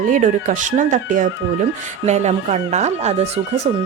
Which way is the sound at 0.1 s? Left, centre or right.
Right.